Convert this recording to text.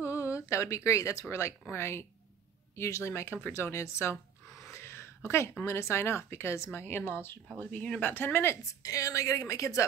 That would be great. That's where I usually my comfort zone is. So, okay, I'm going to sign off because my in-laws should probably be here in about 10 minutes and I gotta get my kids up.